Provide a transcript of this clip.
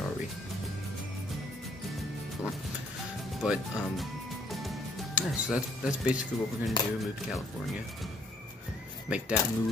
Are we? But yeah, so that's basically what we're gonna do. Move to California. Make that move.